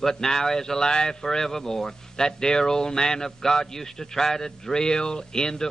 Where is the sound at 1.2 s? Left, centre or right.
Centre.